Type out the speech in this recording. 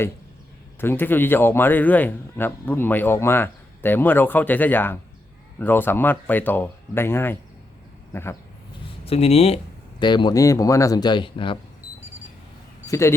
ถึงเทคโนโลยีจะออกมาเรื่อยๆนะครับรุ่นใหม่ออกมา แต่เมื่อเราเข้าใจสักอย่าง เราสามารถไปต่อได้ง่าย นะครับ ซึ่งทีนี้แต่หมวดนี้ผมว่าน่าสนใจนะครับ Fish ID.